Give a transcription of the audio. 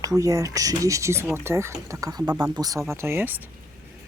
Kosztuje 30 zł. Taka chyba bambusowa to jest.